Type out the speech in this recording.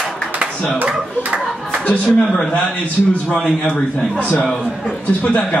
So just remember, that is who's running everything. So just put that guy.